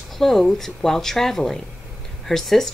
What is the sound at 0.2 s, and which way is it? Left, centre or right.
A woman's voice, centre.